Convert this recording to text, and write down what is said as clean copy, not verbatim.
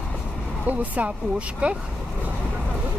Полусапожках.